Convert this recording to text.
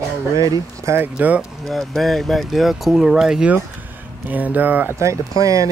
Already packed up. Got a bag back there, cooler right here. And I think the plan